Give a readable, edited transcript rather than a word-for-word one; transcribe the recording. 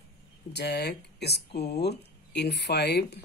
Jack score in 5।